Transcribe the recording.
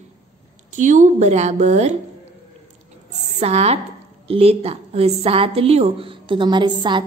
ક્યુ બરાબર 7 લેતા. હવે 7 લ્યો તો તમારે 7.